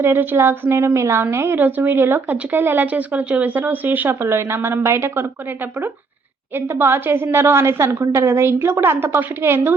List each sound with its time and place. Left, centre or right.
0.0 s a woman's voice: right
1.5 s speech: right
6.7 s a woman's voice: right